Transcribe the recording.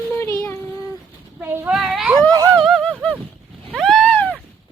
선물이야. 아!